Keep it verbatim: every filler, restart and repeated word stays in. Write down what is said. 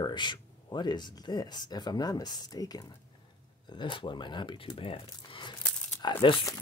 Irish. What is this? If I'm not mistaken, this one might not be too bad. Uh, this.